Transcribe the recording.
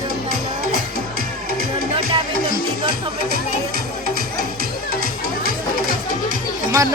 150 ఉంది, 190.